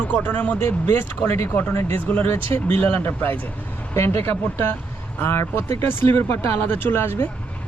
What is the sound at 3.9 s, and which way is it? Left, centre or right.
Speech, left.